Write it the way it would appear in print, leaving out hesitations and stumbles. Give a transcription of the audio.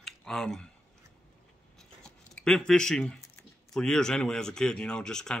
Been fishing for years anyway as a kid, you know, just kind